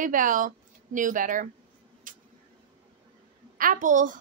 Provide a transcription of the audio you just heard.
Bell knew better. Apple.